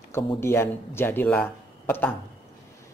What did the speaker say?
Kemudian jadilah petang.